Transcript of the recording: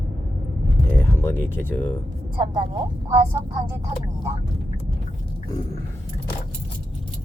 예, 한번 이렇게 전방에 과속 방지턱입니다.